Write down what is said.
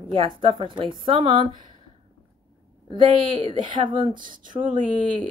Yes, definitely. Someone, they haven't truly